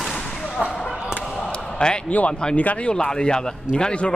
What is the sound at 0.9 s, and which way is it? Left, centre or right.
Basketball bounce, centre.